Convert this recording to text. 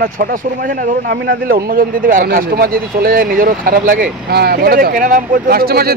ছটা শোরুম আছে না, ধরুন আমি না দিলে অন্যজন দিয়ে দেবে, আর কাস্টমার যদি চলে যায় নিজেরও খারাপ লাগে। হ্যাঁ, ঠিক আছে, কেনা দাম পর্যন্ত। কাস্টমার।